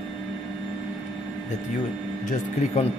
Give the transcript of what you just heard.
That you just click on